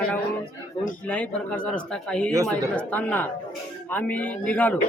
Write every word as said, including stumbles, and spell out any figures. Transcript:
कोणत्याही प्रकारचा रस्ता काहीही माहीत नसताना आम्ही निघालो.